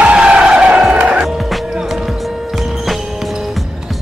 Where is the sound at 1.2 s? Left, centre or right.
Centre.